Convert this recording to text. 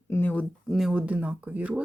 Не одинакові.